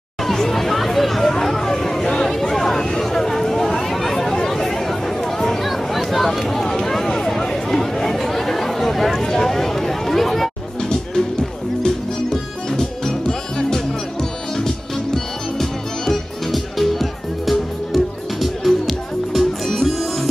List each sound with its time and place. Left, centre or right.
0.2 s chatter: centre
10.8 s music: centre
15.6 s music: centre